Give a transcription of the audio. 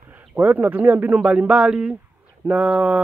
Kwa hiyo tunatumia mbinu mbalimbali na.